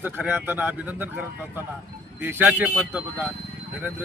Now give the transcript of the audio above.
खऱ्या अर्थानं अभिनंदन करत असताना देशाचे पंतप्रधान नरेंद्र.